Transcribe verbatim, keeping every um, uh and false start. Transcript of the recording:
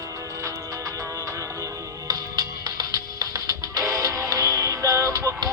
มีนามว่า